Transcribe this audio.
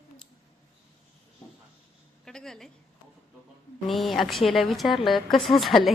कडक झाले. आणि अक्षयला विचारलं कसं झालंय.